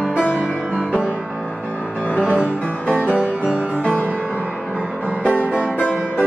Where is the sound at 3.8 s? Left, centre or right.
Left.